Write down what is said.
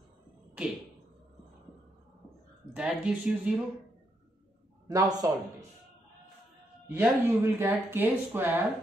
k. That gives you 0. Now solve this. Here you will get k square.